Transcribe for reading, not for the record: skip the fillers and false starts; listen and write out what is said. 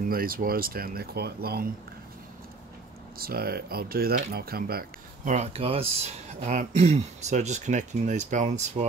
These wires down, they're quite long, so I'll do that and I'll come back. Alright guys, so just connecting these balance wires.